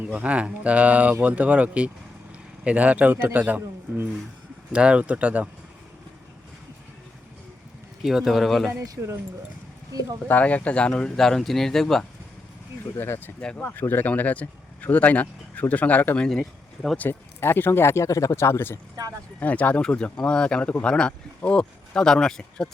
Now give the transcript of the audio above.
হ্যাঁ, তা বলতে পারো কি এই ধাঁধাটার উত্তরটা দাও। ধাঁধার উত্তরটা দাও, কি হতে পারে বলো? সুড়ঙ্গ কি হবে? তার আগে একটা দারুণ জিনিস দেখবা। সূর্য দেখা যাচ্ছে, দেখো সূর্যটা কেমন দেখা যাচ্ছে। শুধু তাই না, সূর্যের সঙ্গে আরেকটা মেন জিনিস, সেটা হচ্ছে একই সঙ্গে একই আকাশে দেখো চাঁদ উঠেছে। হ্যাঁ, চাঁদ এবং সূর্য। আমার ক্যামেরা তো খুব ভালো না, ও তাও দারুণ আসছে সত্যি।